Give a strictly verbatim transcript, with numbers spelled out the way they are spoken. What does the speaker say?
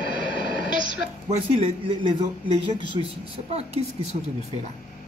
Voici les, les, les, les gens qui sont ici. C'est pas qu'est-ce qu'ils sont en train de faire là.